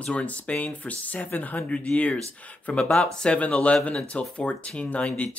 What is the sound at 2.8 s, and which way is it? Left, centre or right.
Speech, centre.